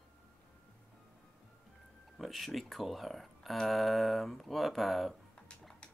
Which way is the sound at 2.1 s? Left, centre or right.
Centre.